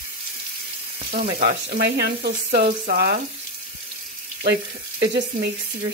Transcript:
Oh my gosh, my hand feels so soft. Like, it just makes your